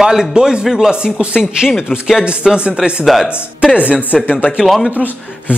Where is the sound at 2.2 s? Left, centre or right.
Right.